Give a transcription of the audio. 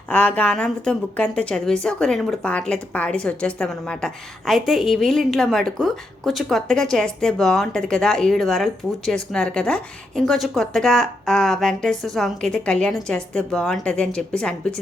ఆ గానామృతం బుక్ అంతా చదివేసి ఒక 2-3 పాటలు అయితే పాడేసి వచ్చేస్తామన్నమాట. అయితే ఈ వీళ్ళింట్లో మటుకు కొంచెం కొత్తగా చేస్తే బాగుంటుంది కదా, 7 వారాలు పూజ చేసుకున్నారు కదా, ఇంకొంచెం కొత్తగా వెంకటేశ్వర స్వామికి అయితే కళ్యాణం చేస్తే బాగుంటుంది అని చెప్పేసి అనిపించింది.